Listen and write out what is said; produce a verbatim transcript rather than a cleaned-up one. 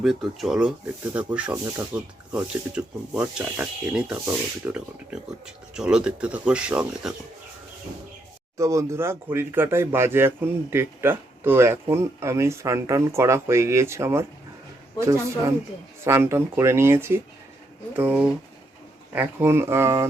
তো চলো দেখতে থাকো, সঙ্গে থাকো। দেখা হচ্ছে কিছুক্ষণ পর, চাটা খেয়ে নিই, তারপর আবার ভিডিওটা কন্টিনিউ করছি। তো চলো দেখতে থাকো, সঙ্গে থাকো। তো বন্ধুরা, ঘড়ির কাঁটায় বাজে এখন দেড়টা। তো এখন আমি স্নান টান করা হয়ে গিয়েছে আমার, তো স্নান স্নান টান করে নিয়েছি। তো এখন।